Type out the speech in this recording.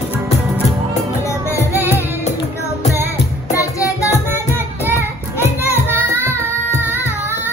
කොළඹ නොබ රජගමනට එනවා.